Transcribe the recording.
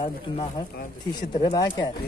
Butun narxi tekshirtirib aka.